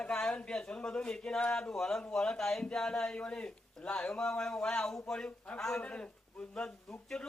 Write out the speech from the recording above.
ગાયો ને ભેંસો ને બધું મેકીને આયા, દોવાના બોવાના ટાઈમ થયા ને ઈવોની લાયોમાં હોય આવવું પડ્યું. આ દુઃખ કેટલું.